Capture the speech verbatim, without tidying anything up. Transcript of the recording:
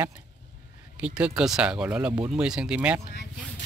Kích thước cơ sở của nó là bốn mươi xăng ti mét.